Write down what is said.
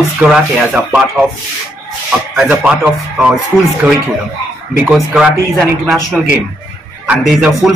Karate as a part of school's curriculum, because karate is an international game and there is a full